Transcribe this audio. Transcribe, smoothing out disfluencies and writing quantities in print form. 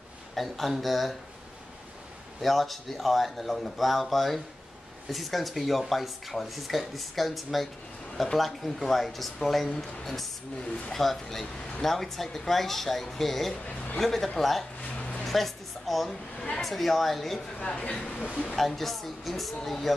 And under the arch of the eye and along the brow bone. This is going to be your base colour. This is going to make the black and grey just blend and smooth perfectly. Now we take the grey shade here, a little bit of black, press this on to the eyelid, and just see instantly your